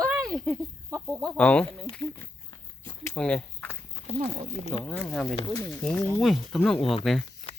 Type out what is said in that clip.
ยมาปลูกมาพอ เอา กันหนึ่ง ว่าไง กำลังออกอยู่ดี ดอกงามงามเลยดิ อุ้ยนี่ โอ้ยกำลังออกไหม